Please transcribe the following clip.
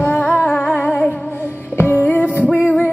If we